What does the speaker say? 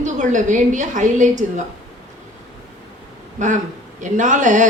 கொள்ள வேண்டிய ஹைலைட் இதுதான். மேம், என்னால்